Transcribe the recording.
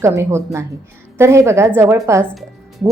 कमी होत नाही. तर हे बघा, जवळपास.